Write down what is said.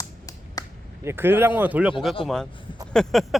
이제 그 장면을 돌려보겠구만.